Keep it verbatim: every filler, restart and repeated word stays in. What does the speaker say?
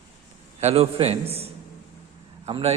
Hello friends, আমরা।